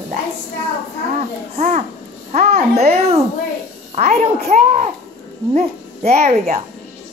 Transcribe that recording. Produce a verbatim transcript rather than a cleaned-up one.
I found this. Ha, ha, move! I don't care. There we go.